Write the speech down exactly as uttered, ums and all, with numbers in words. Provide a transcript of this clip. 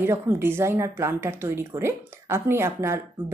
এরকম designer planter তৈরি করে আপনি আপনার।